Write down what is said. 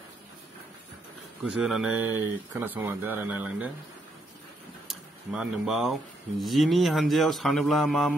गोसो होनानै खोनासंलांदो आरो नायलांदो। मा होनदों बाव? जिनि हानजायाव सानोब्ला मा।